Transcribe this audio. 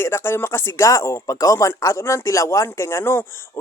Di ra kayo makasiga o pagkauman ato nang tilawan kay ngano.